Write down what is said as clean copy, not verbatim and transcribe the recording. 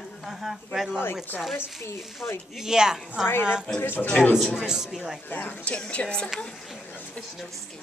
Uh-huh. Right along with the crispy, probably. Yeah. Fry it up And potato chips. Crispy like that. Potato chips.